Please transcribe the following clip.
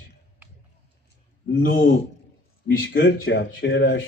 Nu mișcări, ci aceleași.